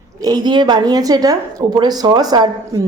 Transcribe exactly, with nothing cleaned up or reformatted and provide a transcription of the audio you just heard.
এই দিয়ে বানিয়েছে এটা, উপরে সস আর।